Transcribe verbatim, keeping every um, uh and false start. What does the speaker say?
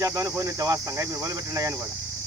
చేద్దామని ఫోన్ ఎత్తే వాస్తవంగా మీరు మొదలు పెట్టండి అని కూడా.